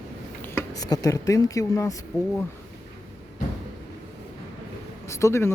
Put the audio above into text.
Скатертинки у нас по 190.